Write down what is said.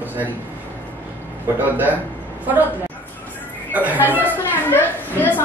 ఒకసారి ఫోటో వద్దా? ఫోటో వద్దా? కళ్ళు మూసుకునే ఉండు. ఏదో.